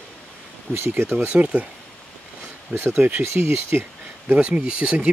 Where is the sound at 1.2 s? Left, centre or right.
Centre.